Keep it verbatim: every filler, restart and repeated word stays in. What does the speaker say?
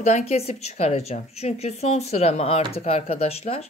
Buradan kesip çıkaracağım. Çünkü son sıramı artık arkadaşlar.